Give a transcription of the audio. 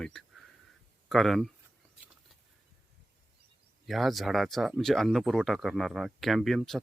कारण ह्या झाडाचा म्हणजे अन्न पुरवठा करणारा कॅम्बियमचा.